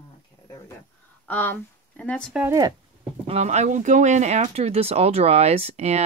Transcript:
Okay, there we go. And that's about it. I will go in after this all dries and